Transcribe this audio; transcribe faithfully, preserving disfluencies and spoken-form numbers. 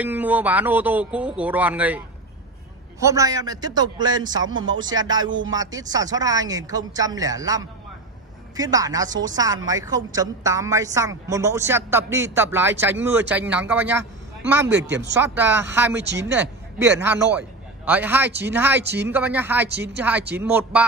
Mua bán ô tô cũ của Đoàn Nghị. Hôm nay em lại tiếp tục lên sóng một mẫu xe Daewoo Matiz sản xuất hai nghìn không trăm lẻ năm, phiên bản là số sàn, máy không chấm tám, máy xăng. Một mẫu xe tập đi tập lái tránh mưa tránh nắng các bác nhá. Mang biển kiểm soát hai mươi chín này, biển Hà Nội. Đấy, hai chín hai chín các bác nhá, hai chín hai chín một ba.